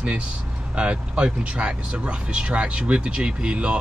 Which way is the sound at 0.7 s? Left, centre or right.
Right.